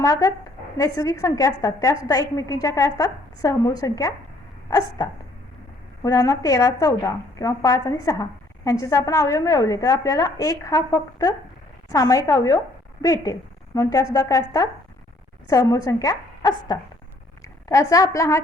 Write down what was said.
समागत नैसर्गिक संख्या असतात त्यासुद्धा एकमेकींच्या काय असतात? सहमूळ संख्या असतात. उदाहरणार्थ 13, 14 किंवा 5 आणि 6 यांचे जर आपण अवयव मिळवले तर आपल्याला 1 हा फक्त सामायिक अवयव भेटेल, म्हणून त्यासुद्धा काय असतात? सहमूळ संख्या असतात. तर असा आपला हा.